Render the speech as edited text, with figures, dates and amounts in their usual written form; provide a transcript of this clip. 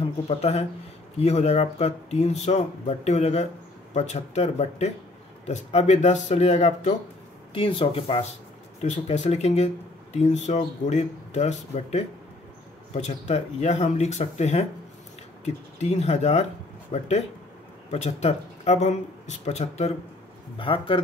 हमको पता है कि ये हो जाएगा आपका 300 बट्टे हो जाएगा 75 बट्टे 10। अब ये 10 चले जाएगा आपको 300 के पास, तो इसको कैसे लिखेंगे, 300 गुणे 10 बट्टे 75, या हम लिख सकते हैं कि 3000 बट्टे 75। अब हम इस 75 भाग कर।